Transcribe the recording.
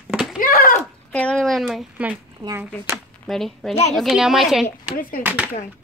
No! Here, let me land mine. Nah, your turn. Ready? Ready? Yeah, just keep landing it. Okay, now my turn. I'm just going to keep trying.